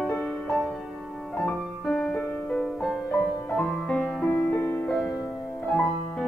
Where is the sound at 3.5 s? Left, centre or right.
Centre.